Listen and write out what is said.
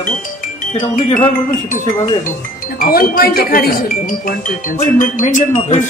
সেটা উনি যেভাবে বলবেন সেটা সেভাবে এগোবো। কোন পয়েন্টে খারিজ হলো? কোন পয়েন্টে? ওই মেন যে নোটারি।